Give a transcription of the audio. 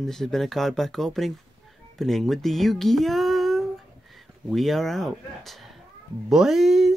This has been a card pack opening with the Yu-Gi-Oh! We are out. Boys!